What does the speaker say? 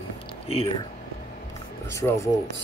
Heater. That's 12 volts.